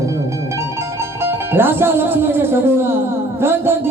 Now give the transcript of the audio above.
Lhasa, Lakshmi અને સગુણા ત્રણ ત્રણ.